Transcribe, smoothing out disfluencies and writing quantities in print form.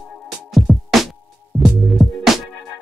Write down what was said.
(no speech)